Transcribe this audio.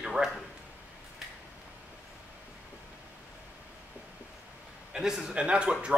Directly. And that's what